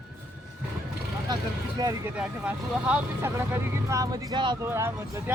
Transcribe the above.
आता तर किती केते असे माणसं हा मी सगळं करी की मध्ये गेला तो म्हटलं.